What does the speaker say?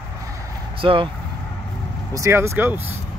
So we'll see how this goes.